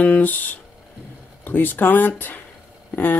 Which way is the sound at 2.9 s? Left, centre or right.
Left.